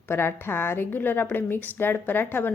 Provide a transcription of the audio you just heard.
Paratha. Regular આપણે mix દાળ પરાઠા.